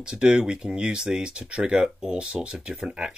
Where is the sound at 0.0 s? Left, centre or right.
Centre.